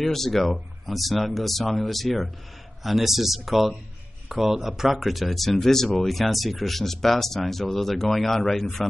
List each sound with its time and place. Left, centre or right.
0.0 s speech: centre